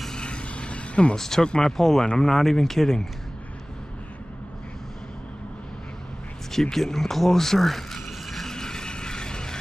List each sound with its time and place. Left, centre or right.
0.1 s vehicle: left
1.1 s speech: centre
6.5 s speech: centre
8.5 s a sound: centre